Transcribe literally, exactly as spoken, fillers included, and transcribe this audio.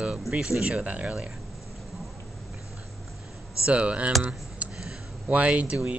Briefly showed that earlier. So, um, why do we